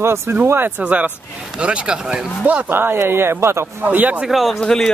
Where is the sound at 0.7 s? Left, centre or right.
Right.